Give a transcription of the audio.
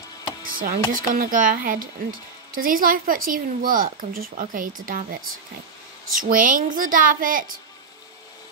So I'm just gonna go ahead and... Do these lifeboats even work? I'm just... Okay, the davits. Okay. Swing the davit.